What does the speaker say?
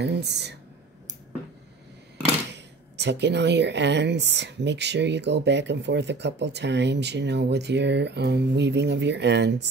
Ends. Tuck in all your ends. Make sure you go back and forth a couple times, you know, with your weaving of your ends.